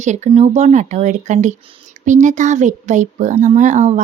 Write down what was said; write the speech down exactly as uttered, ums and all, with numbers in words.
ശരിക്കും new born കേട്ടോ എടുക്കണ്ടി. പിന്നത്തെ ആ വെറ്റ് വൈപ്പ് നമ്മൾ.